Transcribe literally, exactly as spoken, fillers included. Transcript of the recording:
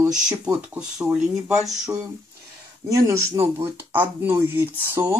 Щепотку соли небольшую. Мне нужно будет одно яйцо.